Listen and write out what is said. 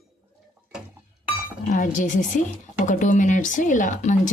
Add చేసేసి ఒక 2 minutes ఇలా మంచిగా.